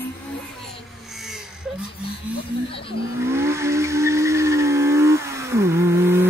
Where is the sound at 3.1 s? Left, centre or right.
Centre.